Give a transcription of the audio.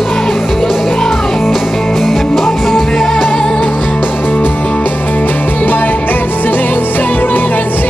My abstinence and.